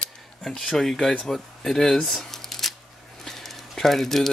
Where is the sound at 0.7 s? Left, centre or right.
Centre.